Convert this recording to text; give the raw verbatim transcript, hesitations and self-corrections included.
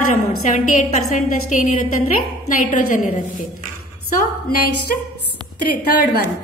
Amount seventy eight percent ದಷ್ಟು ಏನಿರುತ್ತೆ ಅಂದ್ರೆ nitrogen ಇರುತ್ತೆ. So next three third one.